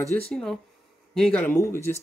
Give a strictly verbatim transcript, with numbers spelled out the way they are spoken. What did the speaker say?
Just, you know, you ain't gotta move it. Just